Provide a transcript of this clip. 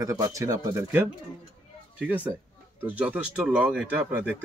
দেখাতে পাচ্ছি না আপনাদেরকে, ঠিক আছে? তো যথেষ্ট লং এটা আপনারা দেখতে।